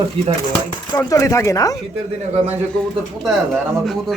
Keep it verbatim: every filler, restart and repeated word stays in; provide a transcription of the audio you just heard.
কি থাকবে ভাই? চঞ্চলই থাকে না? শীতের দিনে কয় মানুষের কবুতর পোতায় যায়, আর আমার কবুতর।